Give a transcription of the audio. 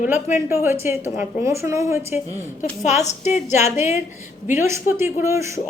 ডেভেলপমেন্টও হয়েছে, তোমার প্রমোশনও হয়েছে। তো ফার্স্টে যাদের বৃহস্পতি গ্রহ